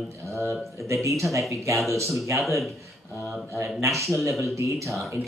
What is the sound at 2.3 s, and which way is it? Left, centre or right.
Speech, centre.